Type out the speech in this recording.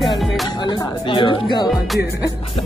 අලුත් ගම අදියර.